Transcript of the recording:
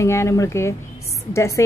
நம்மளுக்கு?